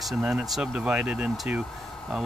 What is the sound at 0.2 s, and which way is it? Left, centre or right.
Speech, centre.